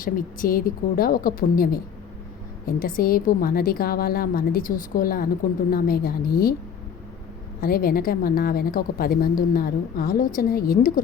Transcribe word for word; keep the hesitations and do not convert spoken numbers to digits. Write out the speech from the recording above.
ఇచ్చేది కూడా ఒక పుణ్యమే. ఎంతసేపు మనది కావాలా, మనది చూసుకోవాలా అనుకుంటున్నామే కానీ, అరే వెనక నా వెనక ఒక పది మంది ఉన్నారు ఆలోచన ఎందుకు?